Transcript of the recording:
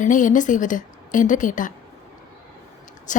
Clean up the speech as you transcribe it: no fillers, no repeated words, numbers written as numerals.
என்ன செய்வது என்று கேட்டார்.